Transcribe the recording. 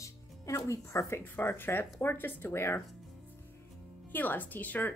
And it'll be perfect for our trip or just to wear. He loves t-shirts.